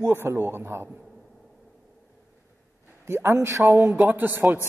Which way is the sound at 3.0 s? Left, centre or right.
Right.